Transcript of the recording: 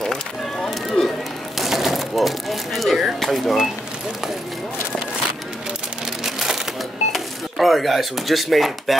Good. Whoa. Hi there. How you doing? Alright guys, so we just made it back.